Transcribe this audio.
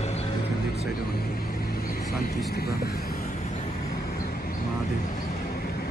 Left साइडमा भनेको शान्ति स्तूपा, महादेव।